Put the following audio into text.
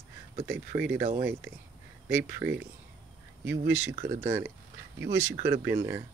But they pretty though, ain't they? They pretty. You wish you could have done it. You wish you could have been there.